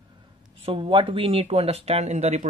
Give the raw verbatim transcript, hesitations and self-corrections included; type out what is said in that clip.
So what we need to understand in the reproduction.